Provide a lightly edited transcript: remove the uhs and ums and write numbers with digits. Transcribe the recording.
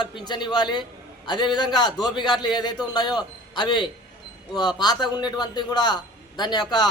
Pension ఇవ్వాలి. అదేవిధంగా దోబిఘాట్లు ఏదైతే ఉన్నాయో అవి పాతగా ఉన్నటువంటి కూడా దాని యొక్క.